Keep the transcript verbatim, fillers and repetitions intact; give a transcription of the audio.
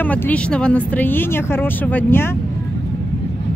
Отличного настроения, хорошего дня.